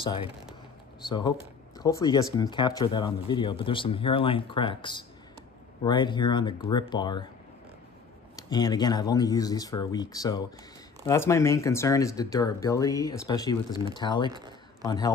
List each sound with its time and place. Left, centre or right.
0.0 s speech: centre
8.4 s speech: centre
14.3 s a sound: centre
14.9 s speech: centre